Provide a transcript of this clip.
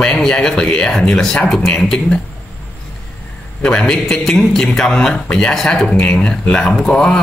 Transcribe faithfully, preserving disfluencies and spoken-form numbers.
Bán giá rất là rẻ, hình như là sáu mươi ngàn trứng đó. Các bạn biết cái trứng chim công á, mà giá sáu mươi ngàn á, là không có.